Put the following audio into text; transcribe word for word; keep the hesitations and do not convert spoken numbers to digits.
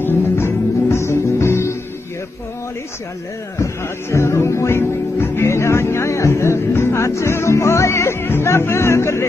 የፖሊስ ያለ አትሉም ወይ? የዳኛ ያለ አትሉም ወይ? ለፍቅር።